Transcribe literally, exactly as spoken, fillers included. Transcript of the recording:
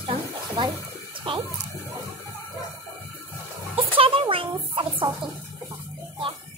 Strong, extra body. Okay. This cheddar one's a bit salty. Yeah.